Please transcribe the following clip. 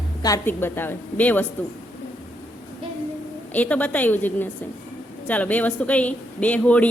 કાર્તિક બતાવે બે વસ્તુ. એ તો બતાવ્યું જિજ્ઞેશે. ચાલો, બે વસ્તુ કઈ? બે હોડી.